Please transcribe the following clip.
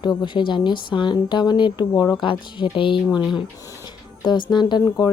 অবশ্যই জানিও। স্নানটা মানে একটু বড় কাজ সেটাই মনে হয়। তো স্নান টান করে।